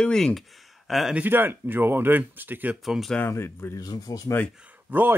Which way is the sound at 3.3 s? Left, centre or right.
Left.